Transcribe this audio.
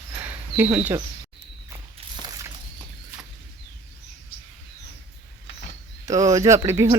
ભીહું જો, તો જો આપણે ભીહું.